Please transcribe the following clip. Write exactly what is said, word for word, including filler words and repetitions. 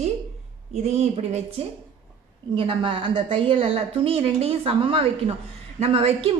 இதையும் இப்படி வச்சு இங்கே நம்ம அந்த தையல் எல்லாம் துணி ரெண்டையும் சமமாக வைக்கணும். நம்ம வைக்கும்.